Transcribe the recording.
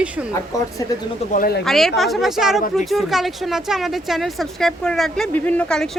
আর কট সেটের জন্য তো বলাই লাগবে। আর এর পাশাপাশি আরো প্রচুর কালেকশন আছে, আমাদের চ্যানেল সাবস্ক্রাইব করে রাখলে বিভিন্ন কালেকশন।